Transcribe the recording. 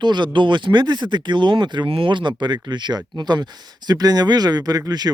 теж до 80 кілометрів можна переключати. Ну там сцеплення вижав і переключив.